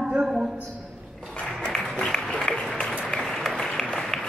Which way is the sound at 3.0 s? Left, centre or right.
Centre.